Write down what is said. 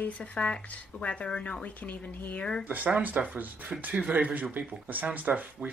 Affect whether or not we can even hear. The sound stuff was, for two very visual people, the sound stuff we